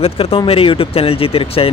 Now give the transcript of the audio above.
स्वागत करता हूँ मेरे YouTube channel जीत रिक्शा।